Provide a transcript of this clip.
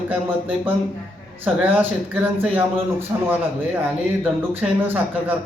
काय मत नाही, पण सगळ्या शेतकऱ्यांचं यामुळे नुकसान व्हायला लागले आणि दंडुकशाहीनं साखर.